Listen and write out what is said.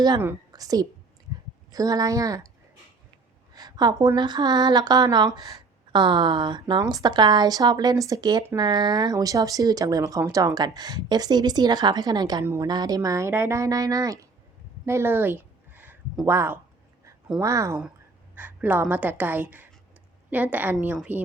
รื่อง10คืออะไรอ่ะ ขอบคุณนะคะ แล้วก็น้องสกายชอบเล่นสเก็ตนะโอ้ยชอบชื่อจังเลยมาคล้องจองกัน FC พี่ซีนะคะให้คะแนนการโมนาได้ไหมได้ได้ได้ได้ ได้เลย ว้าว ว้าว หล่อมาแต่ไกล เนี่ยแต่อันนี้ของพี่